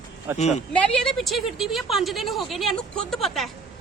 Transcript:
اچھا۔ میں وی ایہدے پچھے پھردی وی آ، 5 دن ہو گئے نیں، ایہنوں خود پتہ ہے۔